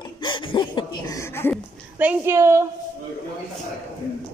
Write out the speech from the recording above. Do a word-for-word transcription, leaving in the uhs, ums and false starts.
Thank you.